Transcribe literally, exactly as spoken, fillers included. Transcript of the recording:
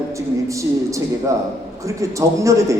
지금 입시 체계가 그렇게 정렬이 돼.